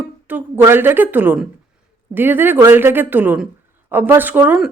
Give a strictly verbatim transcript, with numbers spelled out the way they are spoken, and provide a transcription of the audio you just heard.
একটু গোড়ালিটাকে তুলুন, ধীরে ধীরে গোড়ালিটাকে তুলুন, অভ্যাস করুন।